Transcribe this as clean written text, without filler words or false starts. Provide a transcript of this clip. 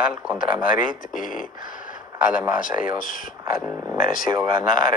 Contra Madrid y además ellos han merecido ganar.